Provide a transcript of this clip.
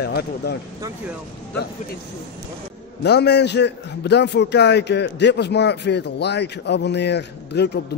Hartelijk dank. Dankjewel. Dank je voor het interview. Nou mensen, bedankt voor het kijken. Dit was Mark 40. Like, abonneer, druk op de